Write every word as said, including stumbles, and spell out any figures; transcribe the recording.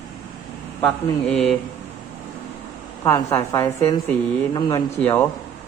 ปลั๊ก หนึ่ง เอ ผ่านสายไฟเส้นสีน้ำเงินเขียว